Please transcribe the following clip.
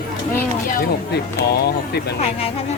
นี่60อ๋อ60อัน ขาย นี้ ไงคะเนี่ย?